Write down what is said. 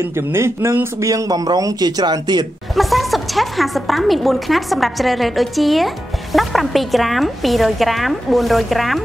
ជំនិះនិងស្បៀងបំរុងជាច្រើនទៀត។ ម្សៅស៊ុប Chef 55 មាន4ខ្នាតសម្រាប់ជ្រើសរើសដូចជា17ក្រាម200ក្រាម400ក្រាម។